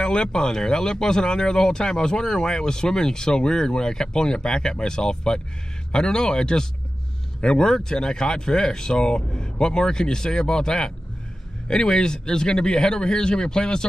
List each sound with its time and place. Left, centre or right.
0.0 s speech: left